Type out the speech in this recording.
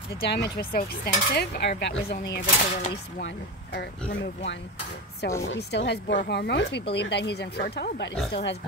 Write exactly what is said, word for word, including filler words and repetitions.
The damage was so extensive, our vet was only able to release one, or remove one. So he still has boar hormones. We believe that he's infertile, but he still has